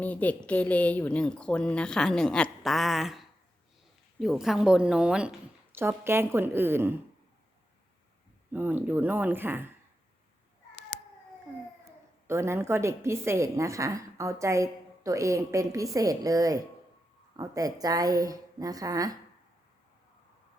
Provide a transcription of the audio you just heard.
มีเด็กเกเรอยู่หนึ่งคนนะคะหนึ่งอัตตา อยู่ข้างบนโน้น ชอบแกล้งคนอื่น โน่นอยู่โน่นค่ะ ตัวนั้นก็เด็กพิเศษนะคะ เอาใจตัวเองเป็นพิเศษเลย เอาแต่ใจนะคะ